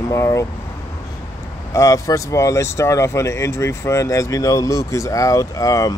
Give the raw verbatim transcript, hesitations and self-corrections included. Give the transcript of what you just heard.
Tomorrow. Uh, first of all, let's start off on the injury front. As we know, Luke is out. Um,